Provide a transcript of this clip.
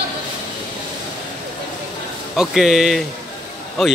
Oke. Oh.